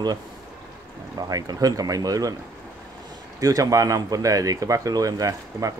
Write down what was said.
Luôn. Bảo hành còn hơn cả máy mới luôn. Tiêu trong 3 năm, vấn đề gì các bác cứ lôi em ra, các bác.